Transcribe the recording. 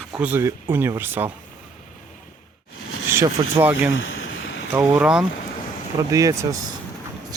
В кузові універсал. Ще Volkswagen Touran продається з